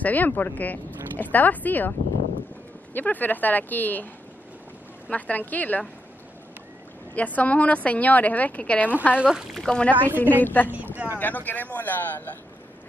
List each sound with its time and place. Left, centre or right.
0.0 s a woman's voice: left
5.1 s a woman's voice: left
7.2 s a woman's voice: left
9.1 s speech: centre
9.5 s a woman's voice: centre; by 10.7 s left
10.7 s speech: right
11.1 s a woman's voice: left